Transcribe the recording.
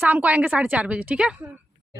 शाम को आएंगे 4:30 बजे, ठीक है।